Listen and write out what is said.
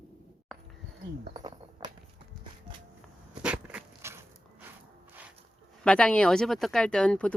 마당에 어제부터 깔던 보드.